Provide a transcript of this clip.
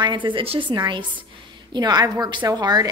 It's just nice. You know, I've worked so hard.